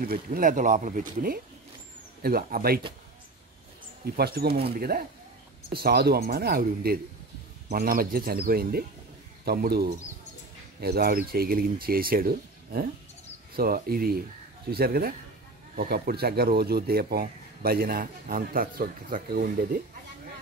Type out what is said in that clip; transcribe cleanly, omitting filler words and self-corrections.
పెట్టుకుని లేకపోతే లోపల పెట్టుకుని ఇదిగో ఆ బయట ఈ ఫస్ట్ గుమ్మం ఉంది కదా, సాధు అమ్మ అని ఆవిడ ఉండేది. మొన్న మధ్య చనిపోయింది. తమ్ముడు ఏదో ఆవిడకి చేయగలిగింది చేశాడు. సో ఇది చూశారు కదా, ఒకప్పుడు చక్కగా రోజు దీపం భజన అంతా చక్కగా ఉండేది.